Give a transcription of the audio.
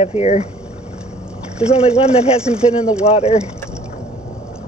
Here. There's only one that hasn't been in the water.